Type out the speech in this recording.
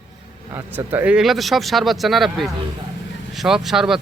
আচ্ছা, তা এগুলা তো সব সার বাচ্চা না রাব্বি? সব সার বাচ্চা।